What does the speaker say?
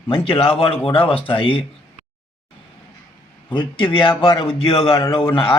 మంచి లాభాలు కూడా వస్తాయి. వృత్తి వ్యాపార ఉద్యోగాలలో ఉన్న.